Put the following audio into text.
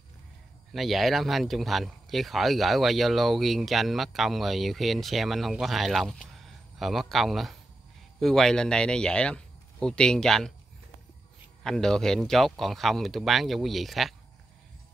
Nó dễ lắm anh Trung Thành, chứ khỏi gửi qua Zalo riêng cho anh mất công rồi nhiều khi anh xem anh không có hài lòng rồi mất công nữa. Cứ quay lên đây nó dễ lắm, ưu tiên cho anh. Anh được thì anh chốt, còn không thì tôi bán cho quý vị khác.